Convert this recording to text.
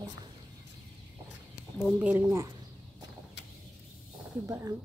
Bumbil nga. Iba ang.